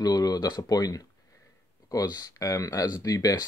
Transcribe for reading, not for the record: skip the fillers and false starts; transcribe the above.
Really, really disappointing, because it is the best